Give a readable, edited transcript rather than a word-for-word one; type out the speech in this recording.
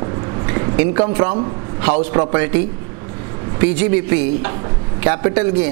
Income from house property, PGBP, capital gain.